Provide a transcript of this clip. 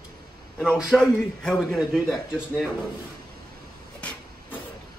And I'll show you how we're going to do that just now.